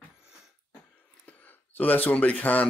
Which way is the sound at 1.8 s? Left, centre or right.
Left.